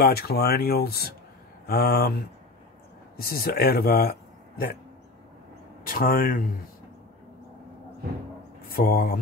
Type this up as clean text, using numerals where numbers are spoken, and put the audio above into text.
Large colonials. This is out of that tome file. I'm